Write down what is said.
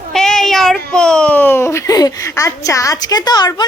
এই অর্প, আচ্ছা আজকে তো অর্পণ।